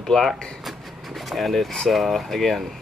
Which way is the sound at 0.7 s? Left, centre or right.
Centre.